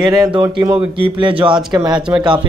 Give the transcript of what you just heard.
ये रहे दोनों टीमों के की प्लेयर जो आज के मैच में काफी।